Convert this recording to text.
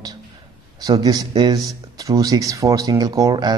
So this is through 6 for single core and